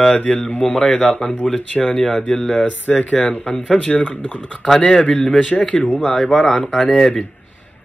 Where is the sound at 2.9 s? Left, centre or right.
Left.